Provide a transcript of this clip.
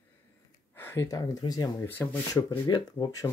Итак, друзья мои, всем большой привет. В общем,